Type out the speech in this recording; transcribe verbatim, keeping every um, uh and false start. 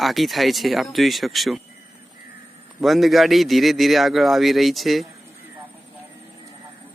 આગી થાય છે, આપ જોઈ શકશો. બંધ ગાડી ધીરે ધીરે આગળ આવી રહી છે.